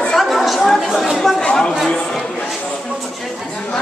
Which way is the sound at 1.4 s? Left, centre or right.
Centre.